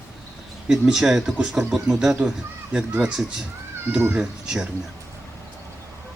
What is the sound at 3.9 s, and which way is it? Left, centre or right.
Speech, centre.